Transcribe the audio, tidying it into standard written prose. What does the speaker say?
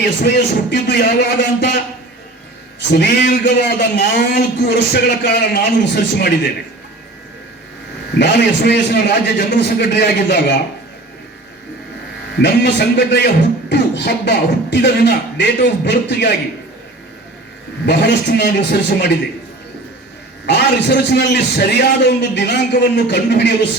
SYS ಹುಟ್ಟಿದ್ದು ಯಾವಾಗ ಅಂತ ಸುದೀರ್ಘವಾದ 4 ವರ್ಷಗಳ ಕಾಲ ನಾನು ರಿಸರ್ಚ್ ಮಾಡಿದ್ದೇನೆ. ನಾನು SYSನ ರಾಜ್ಯ ಜನರಲ್ ಸೆಕ್ರೆಟರಿ ಆಗಿದ್ದಾಗ ನಮ್ಮ ಸಂಘಟನೆಯ ಹುಟ್ಟು ಹಬ್ಬ, ಹುಟ್ಟಿದ ದಿನ, ಡೇಟ್ ಆಫ್ ಬರ್ತ್ಗಾಗಿ ಬಹಳಷ್ಟು ನಾನು ರಿಸರ್ಚ್ ಮಾಡಿದೆ. ಆ ರಿಸರ್ಚ್ನಲ್ಲಿ ಸರಿಯಾದ ಒಂದು ದಿನಾಂಕವನ್ನು ಕಂಡುಹಿಡಿಯಲು.